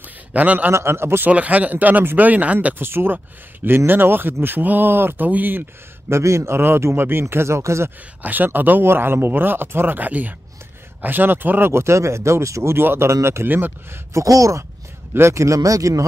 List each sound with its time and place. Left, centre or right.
0.3 s speech: right
0.7 s speech: right
1.3 s speech: right
2.9 s speech: right
6.0 s speech: right
8.2 s speech: right
11.7 s speech: right
13.5 s speech: right
14.1 s speech: right
15.1 s speech: right